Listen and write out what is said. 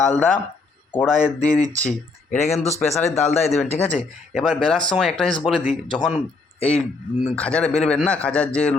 ডালডা কড়াইয়ে দিয়ে দিচ্ছি। এটা কিন্তু স্পেশালি ডালডাই দেবেন, ঠিক আছে? এবার বেলার সময় একটা জিনিস বলে দিই, যখন এই খাজাটা বেলবেন না, খাজার যে